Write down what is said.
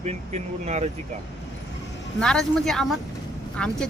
बेनकेंवर नाराजी का? नाराज म्हणजे आम्हाला आमच्या.